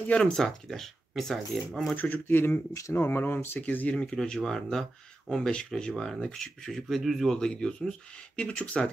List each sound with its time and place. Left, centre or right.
0.0 s speech: left
0.3 s speech: centre
2.0 s a man's voice: left
2.3 s speech: left
3.6 s speech: left
4.1 s speech: centre
8.4 s speech: left